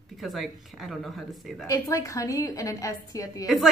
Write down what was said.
Because I don't know how to say that. It's like honey and an ST at the end. It's